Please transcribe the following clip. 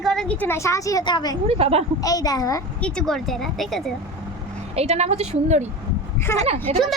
করার কিছু নাই, সাহসী হতে হবে। ওরে বাবা। এই দেখো, কিছু করছে না, ঠিক আছে। এইটার নাম হচ্ছে সুন্দরী, তাই না? এটা।